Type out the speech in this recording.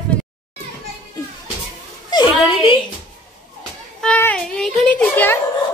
ये खड़ी थी, हाय, ये खड़ी थी क्या?